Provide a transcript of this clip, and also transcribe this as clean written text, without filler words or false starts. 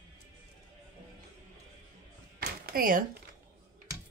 And